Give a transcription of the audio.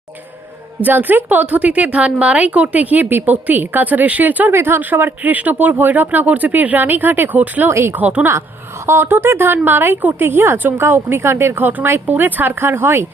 যান্ত্রিক পদ্ধতিতে ধান মাড়াই করতে গিয়ে বিপত্তি। কাছাড়ের শিলচর বিধানসভার কৃষ্ণপুর ভৈরবনগর জিপির রানীঘাটে ঘটল এই ঘটনা। অটোতে ধান মাড়াই করতে গিয়ে আচমকা অগ্নিকাণ্ডের ঘটনায় পুড়ে ছারখার হয়।